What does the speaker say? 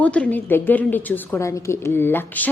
కూతురిని దగ్గరుండి చూసుకోవడానికి లక్ష.